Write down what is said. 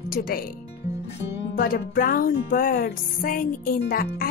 Today. But a brown bird sang in the